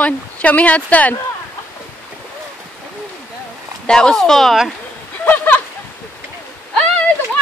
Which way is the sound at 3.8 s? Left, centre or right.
Centre.